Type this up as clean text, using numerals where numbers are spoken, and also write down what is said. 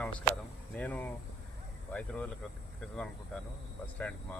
నమస్కారం. నేను 5 రోజుల క్రితం అనుకుంటాను బస్ స్టాండ్కి మా